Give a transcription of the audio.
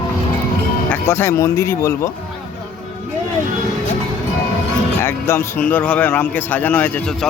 এক কথায় মন্দিরই বলবো। একদম সুন্দরভাবে রামকে সাজানো হয়েছে। চলো।